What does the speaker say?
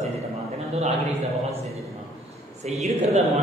செஞ்சுட்டோமா, தினந்தோறும் ஆகிரை தவமாக செஞ்சுட்டோமா, இருக்கிறத.